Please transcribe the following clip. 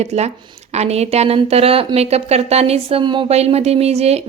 घेतला आणि त्यानंतर मेकअप करतानाच मोबाईलमध्ये मी जे.